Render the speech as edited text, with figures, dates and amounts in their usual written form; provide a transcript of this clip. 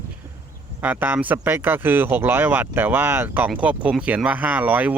ตามสเปคก็คือ 600 วัตต์ แต่ว่ากล่องควบคุมเขียนว่า 500